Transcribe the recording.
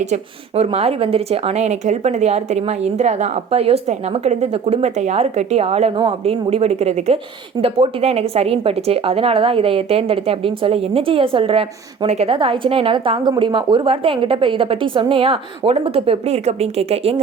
ஒரு மாதிரி வந்துருச்சு. ஆனால் எனக்கு ஹெல்ப் பண்ணது யார் தெரியுமா? இந்திரா தான். அப்பா யோசித்தேன், நமக்கு இருந்து இந்த குடும்பத்தை யார் கட்டி ஆளணும் அப்படின்னு முடிவெடுக்கிறதுக்கு இந்த போட்டி தான் எனக்கு சரின்னு பட்டுச்சு. அதனால தான் இதை தேர்ந்தெடுத்தேன் அப்படின்னு சொல்ல, என்ன செய்ய சொல்கிறேன், உனக்கு ஏதாவது ஆயிடுச்சுன்னா என்னால் தாங்க முடியுமா? ஒரு வார்த்தை என்கிட்ட இதை பற்றி சொன்னையா? உடம்புக்கு இப்போ எப்படி இருக்குது அப்படின்னு கேட்க, எங்க